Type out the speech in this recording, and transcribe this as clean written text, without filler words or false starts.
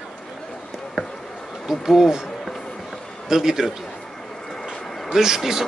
Do povo, da literatura. Da justiça.